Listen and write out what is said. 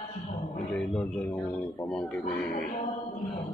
J. Lord, yung pamangkin ni.